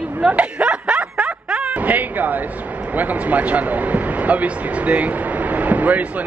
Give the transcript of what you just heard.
Hey guys, welcome to my channel. Obviously today, very sunny.